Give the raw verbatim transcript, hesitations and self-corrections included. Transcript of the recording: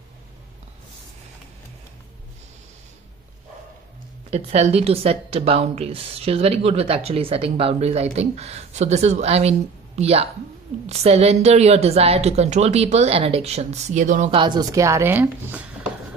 It's healthy to set boundaries. She's very good with actually setting boundaries, I think. So this is, I mean, yeah. Surrender your desire to control people and addictions. ये दोनों cards उसके आ रहे हैं।